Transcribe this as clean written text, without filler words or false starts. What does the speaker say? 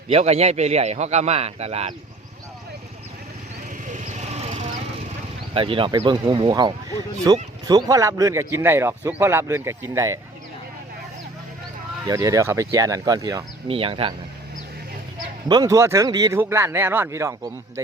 เดี๋ยวก็ใหญ่ไปเรื่อยเฮาก็มาตลาด ไปพี่น้องไปเบิ่งหูหมูเฮาสุกสุกพอรับเลื่อนก็กินได้ดอกสุกพอรับเลื่อนก็กินได้ เดี๋ยวเขาไปแก้นั่นก่อนพี่น้องมีหยังทางนั้น เบิ่งทั่วถึงดีทุกร้านแน่นอนพี่น้องผมได้